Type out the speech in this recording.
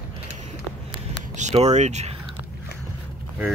Storage.